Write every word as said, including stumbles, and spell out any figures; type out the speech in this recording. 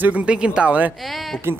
Viu que não tem quintal, né? É. O quintal.